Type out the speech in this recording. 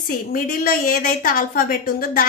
మిడిల్లో ఏదైతే ఆల్ఫాబెట్ ఉందో.